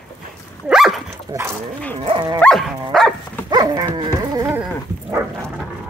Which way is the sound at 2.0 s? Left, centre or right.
Right.